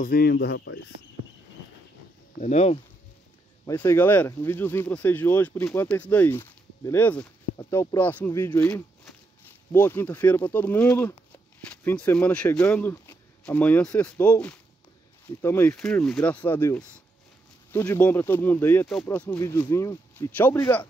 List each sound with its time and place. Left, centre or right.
0.0 s speech: left
2.4 s speech: left
3.6 s speech: centre